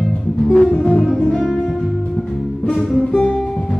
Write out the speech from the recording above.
(no speech)